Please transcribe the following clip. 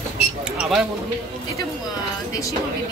আবার বলবো। এটা দেশি মুরগি।